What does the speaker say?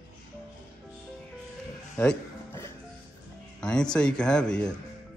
Hey, I ain't say you can have it yet.